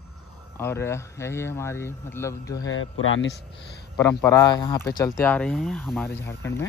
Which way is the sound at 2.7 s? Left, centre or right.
Left.